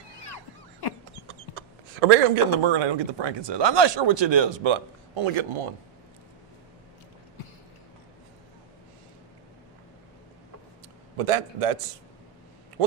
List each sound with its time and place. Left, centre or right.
0.2 s a sound: left
1.2 s speech: right
11.1 s a man's voice: right